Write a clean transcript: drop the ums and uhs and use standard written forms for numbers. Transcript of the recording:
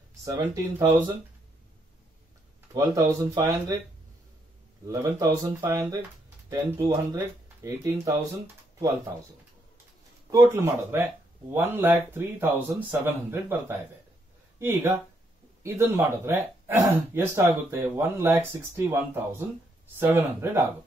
17,000, 12,500, 11,500, 10,200, 18,000, 12,000. Total ಮಾಡಿದ್ರೆ 1,03,700 ಬರ್ತಾ ಇದೆ. ಈಗ ಇದನ್ ಮಾಡಿದ್ರೆ ಎಷ್ಟಾಗುತ್ತೆ? 1,61,700 ಆಗುತ್ತೆ.